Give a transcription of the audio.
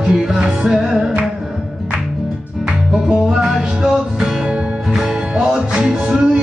きません。ここは一つ落ち着い。